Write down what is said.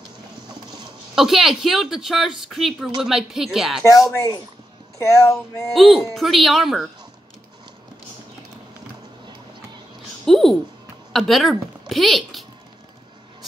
Okay, I killed the charged creeper with my pickaxe. Just kill me. Kill me. Ooh, pretty armor. Ooh, a better pick.